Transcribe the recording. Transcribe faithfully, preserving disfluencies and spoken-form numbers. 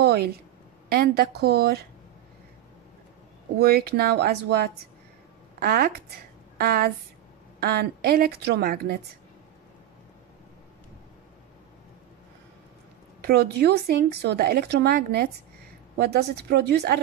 Coil and the core work now as what? Act as an electromagnet, producing, so the electromagnet, what does it produce?